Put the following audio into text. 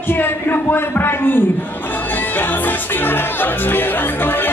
Любой брони.